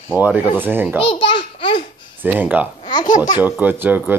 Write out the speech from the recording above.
もう悪いことせへんか。せへんか。こちょこちょこ。